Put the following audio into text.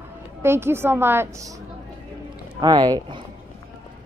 Thank you so much. All right.